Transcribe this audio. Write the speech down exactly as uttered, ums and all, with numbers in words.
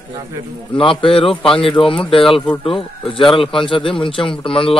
నా పేరు పాంగిడోము, డేగల్పుట్టు, జరల్ పంచాయతీ, ముంచంపుట్టు మండలం.